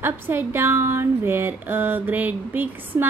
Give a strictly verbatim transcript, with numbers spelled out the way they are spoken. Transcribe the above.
Upside down, wear a great big smile.